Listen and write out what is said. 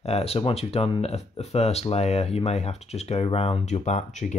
So once you've done a first layer, you may have to just go round your batch again.